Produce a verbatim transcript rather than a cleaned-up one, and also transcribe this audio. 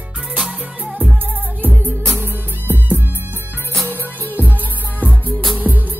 I love you, I love you, I love you. I need you, I need you, yes I do.